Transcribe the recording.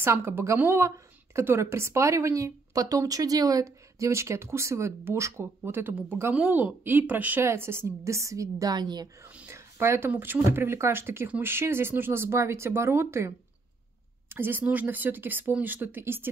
Самка богомола, которая при спаривании потом что делает? Девочки, откусывает бошку вот этому богомолу и прощается с ним. До свидания. Поэтому почему ты привлекаешь таких мужчин? Здесь нужно сбавить обороты. Здесь нужно все-таки вспомнить, что ты истинный.